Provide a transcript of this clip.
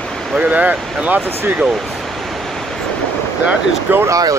Look at that, and lots of seagulls. That is Goat Island.